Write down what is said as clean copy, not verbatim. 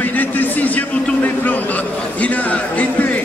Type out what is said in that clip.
Il était sixième au Tour des Flandres. Il a été